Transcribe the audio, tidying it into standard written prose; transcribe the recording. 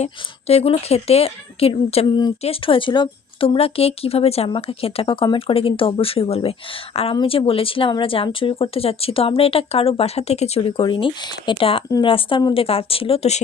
তো এগুলো খেতে কি টেস্ট হয়েছিল। তোমরা কে কীভাবে জাম মাখা খেয়ে থাকো কমেন্ট করে কিন্তু অবশ্যই বলবে। আর আমি যে বলেছিলাম আমরা জাম চুরি করতে যাচ্ছি, তো আমরা এটা কারো বাসা থেকে চুরি করিনি, এটা রাস্তার মধ্যে গাছ ছিল, তো।